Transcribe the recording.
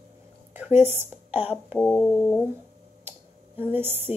Crisp apple. And let's see.